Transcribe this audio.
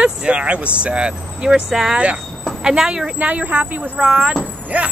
Yeah, I was sad. You were sad? Yeah. And now you're happy with Rod? Yeah.